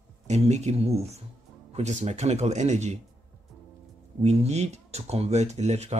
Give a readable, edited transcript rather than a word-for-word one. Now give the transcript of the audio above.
and make it move, which is mechanical energy, we need to convert electrical